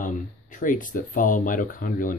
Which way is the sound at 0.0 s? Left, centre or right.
Left.